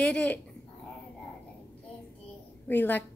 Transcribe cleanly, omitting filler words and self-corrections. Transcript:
Did it. Reluctant.